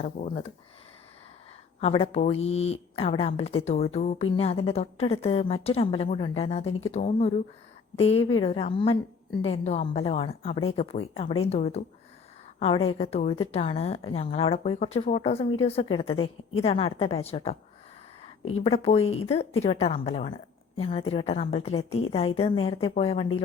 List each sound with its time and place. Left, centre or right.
0.0 s speech: left
1.8 s speech: left